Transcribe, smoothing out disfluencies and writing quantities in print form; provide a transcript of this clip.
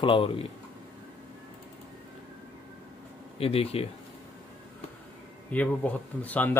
Flower भी। ये देखिए, ये भी बहुत शानदार।